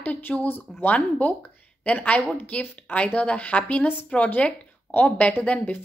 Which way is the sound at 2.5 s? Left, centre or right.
Left.